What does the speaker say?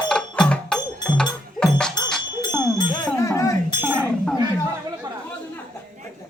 டேய், டேய், டேய். போடா, உள்ள போடா.